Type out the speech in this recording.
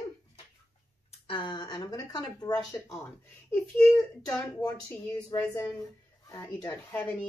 And I'm going to kind of brush it on. If you don't want to use resin, you don't have any,